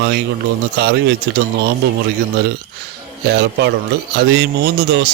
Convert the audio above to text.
വാങ്ങിക്കൊണ്ടുവന്ന് കറി വെച്ചിട്ട് നോമ്പ് മുറിക്കുന്നൊരു ഏർപ്പാടുണ്ട്. അത് ഈ 3 ദിവസം.